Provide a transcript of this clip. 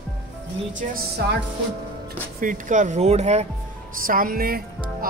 नीचे 60 फीट का रोड है, सामने।